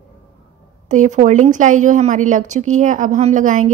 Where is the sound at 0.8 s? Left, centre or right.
Right.